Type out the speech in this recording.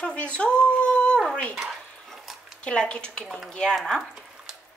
Vizuri, kila kitu kinaingiana.